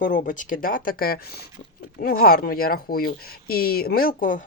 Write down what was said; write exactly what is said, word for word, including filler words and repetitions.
Коробочки, да, таке, ну, гарно, я рахую. І милко.